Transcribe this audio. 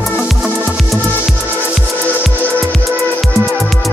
(no speech)